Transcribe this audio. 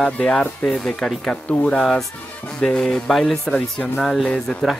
De arte, de caricaturas, de bailes tradicionales, de trajes.